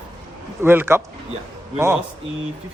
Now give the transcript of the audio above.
World Cup? Yeah. We lost in.